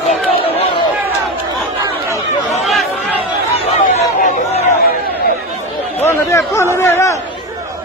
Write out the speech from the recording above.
Ponle bien, ya.